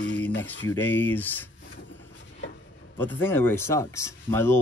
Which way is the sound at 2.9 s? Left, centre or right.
Centre.